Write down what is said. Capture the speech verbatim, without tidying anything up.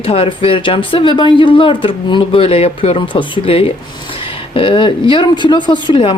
Tarif vereceğim size ve ben yıllardır bunu böyle yapıyorum fasulyeyi. Ee, yarım kilo fasulyem.